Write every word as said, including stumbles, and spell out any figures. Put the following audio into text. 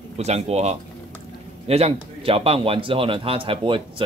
不粘锅哈。因为这样搅拌完之后呢，它才不会整。